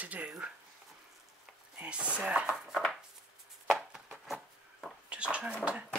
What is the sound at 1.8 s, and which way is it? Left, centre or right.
Speech, centre.